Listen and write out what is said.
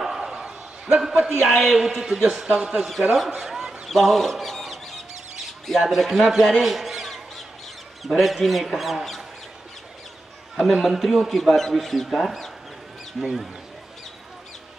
रघुपति आए उचित जस तव तस करो बहो। याद रखना प्यारे, भरत जी ने कहा हमें मंत्रियों की बात भी स्वीकार नहीं है।